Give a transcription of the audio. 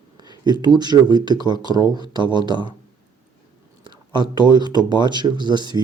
І тут же витекла кров та вода. А той, хто бачив, засвідчив.